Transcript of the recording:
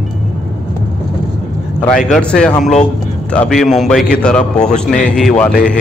रायगढ़ से हम लोग अभी मुंबई की तरफ पहुंचने ही वाले हैं।